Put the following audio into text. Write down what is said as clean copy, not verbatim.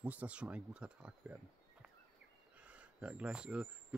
Muss das schon ein guter Tag werden. Ja, gleich gibt